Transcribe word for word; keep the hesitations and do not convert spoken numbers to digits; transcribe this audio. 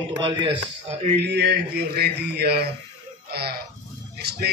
Tuballes. Uh, earlier, he already uh, uh, explained.